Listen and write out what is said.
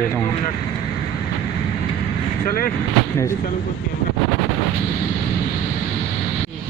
दङ। चले।